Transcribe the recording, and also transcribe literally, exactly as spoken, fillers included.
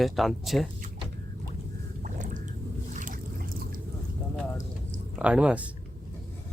টানছে। আট মাস।